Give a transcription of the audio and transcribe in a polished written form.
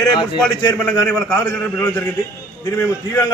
వేరే municipality chairman కానీ వాళ్ళ కాంగ్రెస్ లీడర్ పిలవడం జరిగింది. దీన్ని మేము తీవ్రంగా.